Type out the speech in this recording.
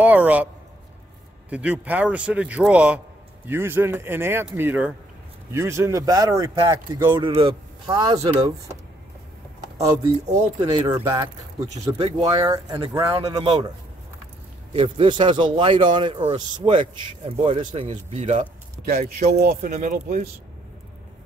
Car up to do parasitic draw using an amp meter, using the battery pack to go to the positive of the alternator back, which is a big wire, and the ground and the motor. If this has a light on it or a switch, and boy, this thing is beat up. Okay, show off in the middle, please.